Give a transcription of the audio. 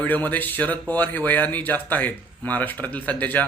व्हिडिओमध्ये शरद पवार हे वयाने जास्त आहेत. महाराष्ट्रातील सध्याच्या.